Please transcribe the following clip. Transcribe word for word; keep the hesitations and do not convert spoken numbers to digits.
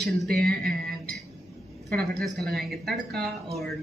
चलते हैं एंड फटाफट से इसका लगाएंगे तड़का और।